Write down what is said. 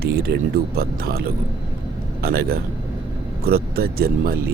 2:14 అనగా క్రొత్త జన్మ.